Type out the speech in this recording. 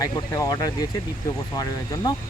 High court থেকে order দিয়েছে দ্বিতীয় পোস্টমর্টমের জন্য।